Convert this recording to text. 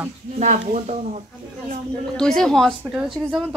না, বোন তখন তুই যে হসপিটালে ছিলিস যখন।